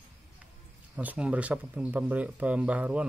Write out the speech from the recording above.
Langsung memeriksa pembaharuan.